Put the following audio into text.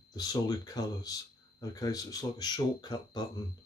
the solid colours. Okay, so it's like a shortcut button.